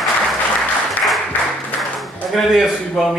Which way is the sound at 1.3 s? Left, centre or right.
Left.